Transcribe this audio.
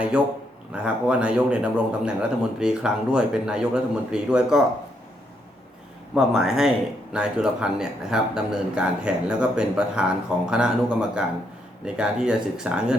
ยกนะครับ เพราะว่านายกเนี่ยดำรงตำแหน่งรัฐมนตรีคลังด้วยเป็นนายกรัฐมนตรีด้วยก็ มอบหมายให้นายจุลพันธ์เนี่ยนะครับดำเนินการแทนแล้วก็เป็นประธานของคณะอนุกรรมการในการที่จะศึกษาเงื่อน